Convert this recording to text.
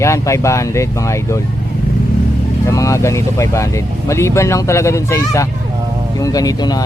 Yan, 500 mga idol. Sa mga ganito 500. Maliban lang talaga dun sa isa. Yung ganito na.